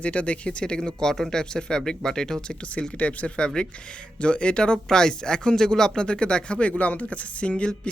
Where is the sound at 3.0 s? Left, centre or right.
Left.